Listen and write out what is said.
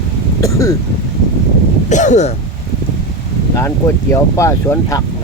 ร้านก๋วยเตี๋ยวป้าสวนผักน